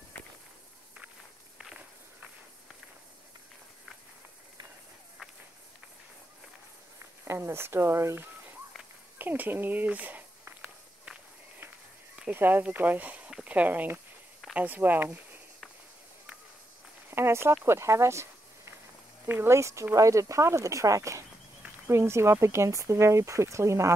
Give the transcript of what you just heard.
And the story continues with overgrowth occurring as well. And as luck would have it, the least eroded part of the track brings you up against the very prickly, nasty.